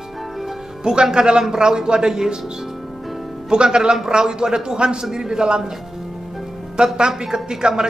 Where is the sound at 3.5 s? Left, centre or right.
Right.